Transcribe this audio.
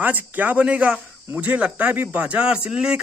आज क्या बनेगा? मुझे लगता है अभी बाजार से लेकर।